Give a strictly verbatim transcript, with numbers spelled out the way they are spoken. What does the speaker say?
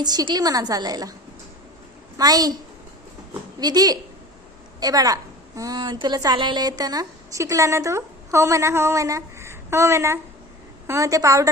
शिकली म्हणा चालायला. माई, विधी, ए बाळा, हं, तुला चालायला येतं ना? शिकला ना तू? हो म्हणा, हो म्हणा, हो म्हणा. हं, ते पावडर.